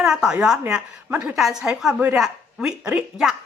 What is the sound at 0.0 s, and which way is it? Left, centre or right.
Speech, centre.